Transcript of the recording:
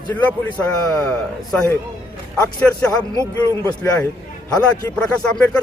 जिल्हा पोलीस साहेब अक्षरशः मूग गिळून बसले आहेत. हालाकी प्रकाश आंबेडकर.